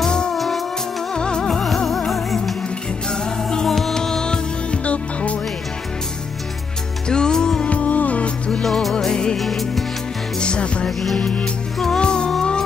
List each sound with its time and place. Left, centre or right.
0.0 s music: centre
0.3 s music: centre
1.1 s music: left
1.9 s music: centre
3.1 s music: centre
4.8 s music: left
7.1 s music: centre
7.6 s music: left
8.6 s music: centre
8.9 s music: centre
9.4 s music: centre
10.4 s music: left
10.9 s music: centre
12.0 s music: left